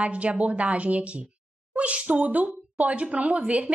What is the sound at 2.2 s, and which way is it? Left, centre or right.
A woman's voice, right.